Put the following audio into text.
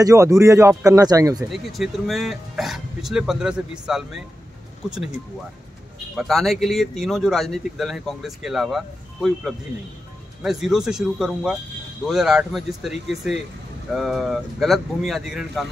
जो अधूरी है जो आप करना चाहेंगे उसे? देखिए, क्षेत्र में पिछले 15 से 20 साल में कुछ नहीं हुआ है। बताने के लिए तीनों जो राजनीतिक दल हैं कांग्रेस के अलावा कोई उपलब्धि नहीं है। मैं जीरो से शुरू करूंगा। 2008 में जिस तरीके से गलत भूमि अधिग्रहण कानून।